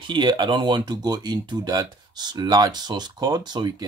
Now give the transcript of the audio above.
Here, I don't want to go into that large source code, so